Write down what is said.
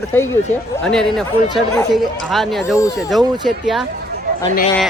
થઈ ગયું છે અને એને ફૂલ શરદી થઈ ગઈ. હા, ત્યાં જવું છે ત્યાં. અને.